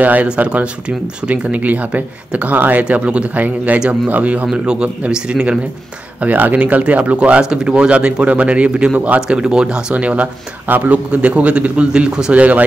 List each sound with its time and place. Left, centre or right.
0.0 s a man's voice: right
6.2 s speech: right